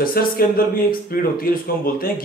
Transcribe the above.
Processors के अंदर भी एक स्पीड होती है जिसको हम बोलते हैं।